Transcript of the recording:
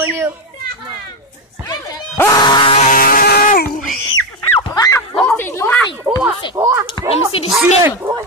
Let me see. Let me see. Let me see the shit.